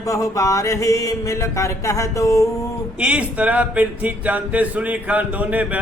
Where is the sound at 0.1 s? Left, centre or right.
Left.